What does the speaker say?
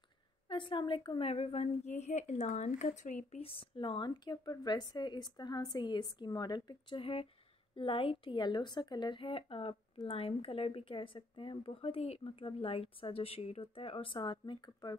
अस्सलाम वालेकुम एवरीवन, ये है इलान का 3 पीस लॉन के ऊपर ड्रेस है। इस तरह से ये इसकी मॉडल पिक्चर है। लाइट येलो सा कलर है, आप लाइम कलर भी कह सकते हैं। बहुत ही मतलब लाइट सा जो शेड होता है और साथ में।